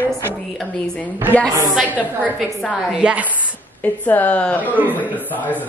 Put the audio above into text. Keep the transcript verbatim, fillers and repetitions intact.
This would be amazing. Yes. It's like the perfect size. Yes. It's a. I thought it was like the size of.